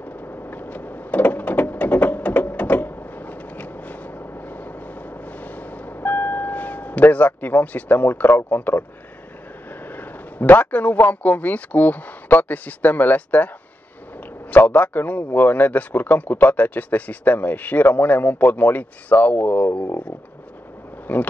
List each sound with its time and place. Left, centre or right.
0.5 s a sound: left
4.4 s vehicle: left
8.5 s a man's voice: left
9.8 s a man's voice: left
14.5 s a man's voice: left